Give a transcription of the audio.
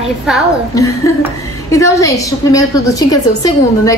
Fala. Então, gente, o primeiro produtinho, quer dizer, o segundo, né?